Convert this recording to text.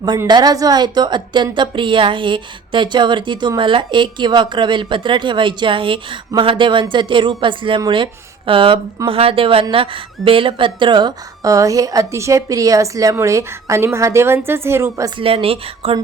भंडारा जो आहे तो अत्यंत प्रिय आहे. त्याच्यावरती तुम्हाला 1 किंवा 11 बेलपत्र ठेवायचे आहे. महादेवांचं ते रूप असल्यामुळे महादेवांना बेलपत्र हे अतिशय प्रिय असल्यामुळे आणि महादेवांचंच हे रूप असल्याने.